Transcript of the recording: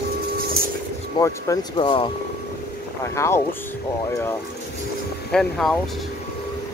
It's more expensive a house or a penthouse.